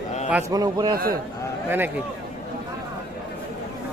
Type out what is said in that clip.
5 মনের উপরে আছে, তাই নাকি?